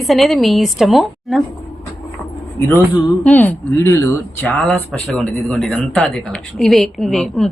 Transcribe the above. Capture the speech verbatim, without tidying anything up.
అనేది మీ ఇష్టము. ఈ రోజు వీడియోలో చాలా స్పెషల్ గా ఉంటుంది. ఇదిగోండి, ఇదంతా అదే కలెక్షన్. ఇవే ఇవే.